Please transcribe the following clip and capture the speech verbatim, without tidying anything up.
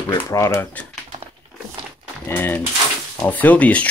Product, and I'll fill these.